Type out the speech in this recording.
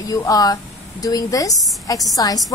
You are doing this exercise.